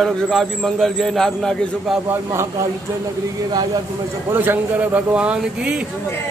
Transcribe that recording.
सुखादि मंगल जय नाग नागे सुखापाल महाकाल उज्जैन नगरी के राजा तुम्हें बोलो शंकर भगवान की।